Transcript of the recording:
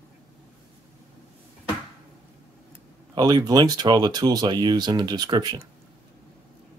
I'll leave links to all the tools I use in the description.